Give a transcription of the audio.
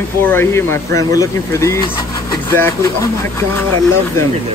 For right here, my friend. We're looking for these exactly. Oh my God, I love them.